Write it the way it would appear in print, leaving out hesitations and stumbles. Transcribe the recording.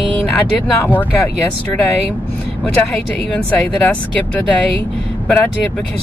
I did not work out yesterday, which I hate to even say that I skipped a day, but I did because